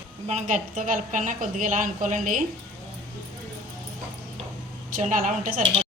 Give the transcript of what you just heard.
మనం గట్టితో కలుపుకన్నా కొద్దిగా ఇలా అనుకోవాలండి. చూడండి, అలా ఉంటే సరిపోతుంది.